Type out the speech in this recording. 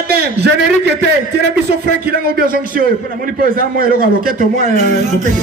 Générique te, tiela biso Frank Ilango obi ozongisi oyo mpo namoni mpo eza mwa eloko ya loketo mwa ya loketo.